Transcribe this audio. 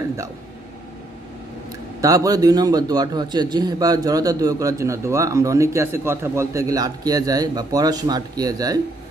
দাও। তারপরে 2 নম্বর দোয়াটা হচ্ছে জিহ্বার জড়তা দূর করার জন্য দোয়া। আমরা অনেকে আছে কথা বলতে গেলে আটকিয়ে যায় বা পড়ার সময় আটকিয়ে যায়।